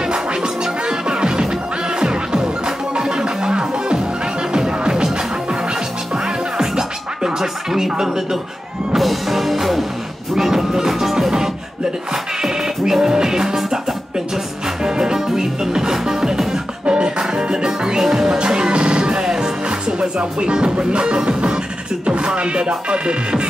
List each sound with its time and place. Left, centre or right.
0.0 s music: right
16.8 s music: right